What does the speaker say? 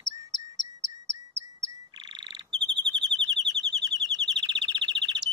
(no speech)